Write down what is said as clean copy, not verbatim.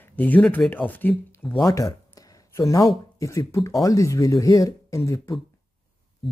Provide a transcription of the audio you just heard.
The unit weight of the water. So now if we put all this value here and we put